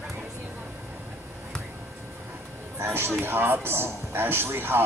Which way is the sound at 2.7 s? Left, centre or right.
Right.